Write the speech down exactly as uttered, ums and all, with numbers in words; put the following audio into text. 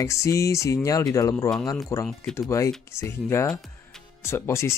Koneksi sinyal di dalam ruangan kurang begitu baik, sehingga posisi